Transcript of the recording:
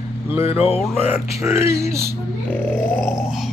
Let all that cheese. Oh.